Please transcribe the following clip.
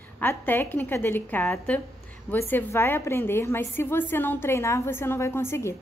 A técnica delicata, você vai aprender, mas se você não treinar, você não vai conseguir.